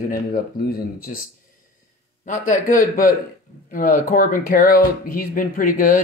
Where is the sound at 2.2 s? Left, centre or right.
Left.